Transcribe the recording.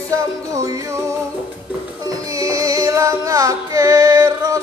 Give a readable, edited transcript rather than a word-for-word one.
Guyu ngilangake.